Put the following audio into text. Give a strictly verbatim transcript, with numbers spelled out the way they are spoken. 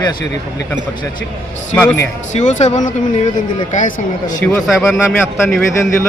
अशी रिपब्लिकन पक्षाची मागणी आहे. सीओ साहेबांना तुम्ही निवेदन दिले, काय सांगण्यात आलं? शिवसाहेबांना मी आत्ता निवेदन दिलं.